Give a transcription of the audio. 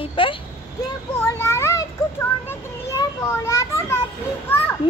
पे? ये बोला ना इसको छोड़ने के लिए बोला था लड़की को।